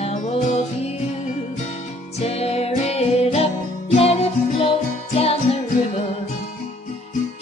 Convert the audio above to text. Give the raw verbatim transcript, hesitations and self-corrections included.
Now of you. Tear it up, let it float down the river.